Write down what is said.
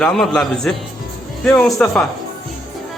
Almadılar bizi. Değil mi Mustafa?